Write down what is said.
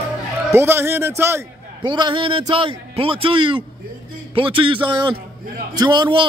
Pull that hand in tight. Pull that hand in tight. Pull it to you. Pull it to you, Zion. 2 on 1.